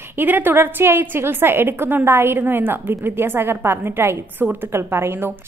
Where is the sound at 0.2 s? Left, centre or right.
Right.